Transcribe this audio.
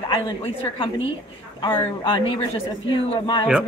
Island Oyster Company, our neighbors just a few miles.